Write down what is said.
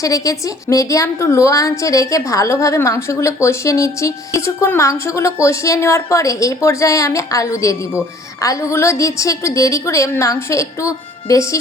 রেখেছি। Medium to low আঁচে রেখে ভালোভাবে মাংসগুলো কষিয়ে নিচ্ছি। কিছুক্ষণ মাংসগুলো কষিয়ে নেওয়ার পরে এই পর্যায়ে আমি আলু দিয়ে দিব। আলুগুলো দিচ্ছি একটু দেরি করে, মাংস একটু বেশি।